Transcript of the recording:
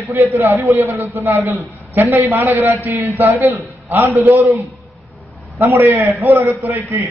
திரு அறிவொளி அவர்கள் சொன்னார்கள், சென்னை மாநகராட்சியின் சார்பில் ஆண்டுதோறும் நம்முடைய நூலகத்துறைக்கு